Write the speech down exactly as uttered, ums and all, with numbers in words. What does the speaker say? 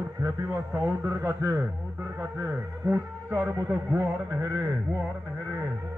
খেপিমা সাউন্ডের কাছে সাউন্ডের কাছে কুত্তার মতো গোয়ার হেরে গোয়ার হেরে।